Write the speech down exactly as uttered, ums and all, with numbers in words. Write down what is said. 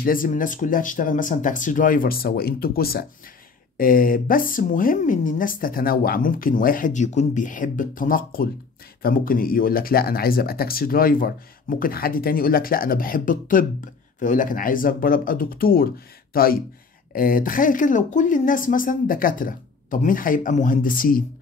لازم الناس كلها تشتغل مثلا taxi driver، سواقين تكسة. آه، بس مهم ان الناس تتنوع. ممكن واحد يكون بيحب التنقل، فممكن يقول لك لا، أنا عايز ابقى taxi driver. ممكن حد تاني يقول لك لا، أنا بحب الطب، فيقول لك أنا عايز أكبر ابقى دكتور. طيب، آه، تخيل كده لو كل الناس مثلا دكاترة، طب مين هيبقى مهندسين؟